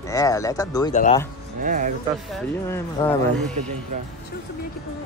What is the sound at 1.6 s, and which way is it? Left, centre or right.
Speech, centre.